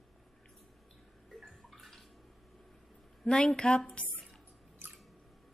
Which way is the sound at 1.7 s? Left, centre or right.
Centre.